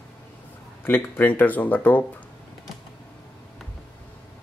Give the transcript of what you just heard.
Click printers on the top.